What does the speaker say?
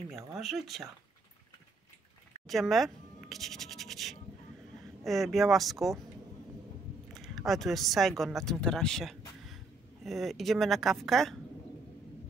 Miała życia. Idziemy. Kici, kici, kici, kici. Białasku. Ale tu jest Saigon na tym tarasie. Idziemy na kawkę.